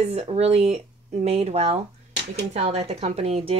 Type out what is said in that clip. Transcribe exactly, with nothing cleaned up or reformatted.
Is really made well. You can tell that the company did.